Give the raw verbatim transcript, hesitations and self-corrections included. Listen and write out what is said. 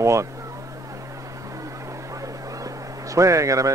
One. Swing and a miss.